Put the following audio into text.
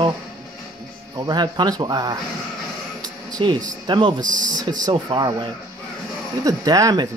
Overhead punishable. Ah. Jeez, that move is so far away. Look at the damage.